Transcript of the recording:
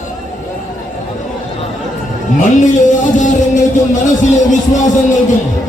മണ്ണിലെ ആചാരങ്ങൾക്കും മനസ്സിലെ വിശ്വാസങ്ങൾക്കും.